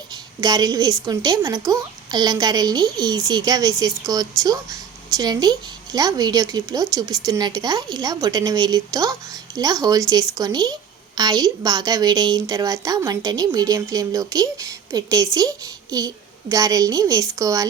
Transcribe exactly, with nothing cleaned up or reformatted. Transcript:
గారెలు వేసుకుంటే మనకు అల్లం గారెల్ని ఈజీగా వేసేసుకోవచ్చు. చూడండి, ఇలా వీడియో క్లిప్లో చూపిస్తున్నట్టుగా ఇలా బొటన వేలితో ఇలా హోల్ చేసుకొని ఆయిల్ బాగా వేడయిన తర్వాత మంటని మీడియం ఫ్లేమ్లోకి పెట్టేసి ఈ గారెల్ని వేసుకోవాలి.